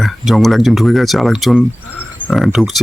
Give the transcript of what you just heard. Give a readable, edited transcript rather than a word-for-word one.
জঙ্গলে একজন ঢুকে গেছে, আর একজন ঢুকছে।